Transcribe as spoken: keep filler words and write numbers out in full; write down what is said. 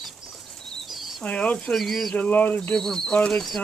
I also use a lot of different products.